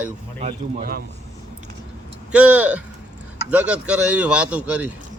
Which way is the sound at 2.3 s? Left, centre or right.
Centre.